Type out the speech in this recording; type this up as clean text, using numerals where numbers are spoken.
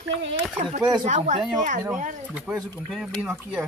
Después de su cumpleaños, mira, después de su cumpleaños vino aquí a